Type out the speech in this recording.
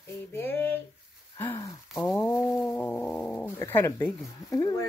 Oh, they're kind of big.